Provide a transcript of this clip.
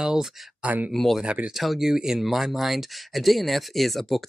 I'm more than happy to tell you, in my mind, a DNF is a book